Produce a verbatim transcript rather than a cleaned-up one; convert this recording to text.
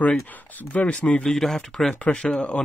Very smoothly. You don't have to press pressure on.